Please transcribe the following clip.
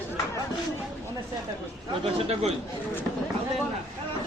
ওই পাশেরটা কই?